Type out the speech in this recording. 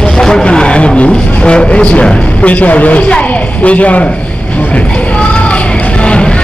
What can I help you? Asia. Asia, yes. Asia, yes. Asia. Okay.